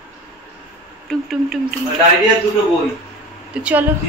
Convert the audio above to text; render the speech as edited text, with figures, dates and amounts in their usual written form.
টুং টুং টুং টুং। ডায়রিয়ার দুটো বই। তো চলো।